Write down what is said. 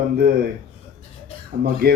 வந்து நம்ம.